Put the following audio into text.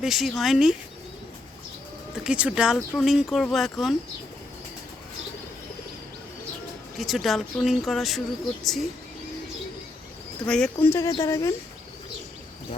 বেশি হয়নি, তো কিছু ডাল প্রুনিং করব এখন। কিছু ডাল প্রুনিং করা শুরু করছি। তো ভাইয়া কোন জায়গায় দাঁড়াবেন?